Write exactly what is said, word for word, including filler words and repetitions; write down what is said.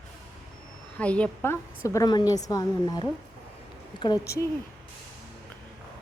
అయ్యప్ప, సుబ్రహ్మణ్య స్వామి ఉన్నారు. ఇక్కడ వచ్చి.